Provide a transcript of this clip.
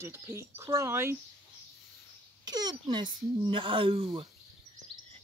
Did Pete cry? Goodness, no!